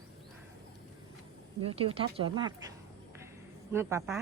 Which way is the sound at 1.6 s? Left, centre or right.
Right.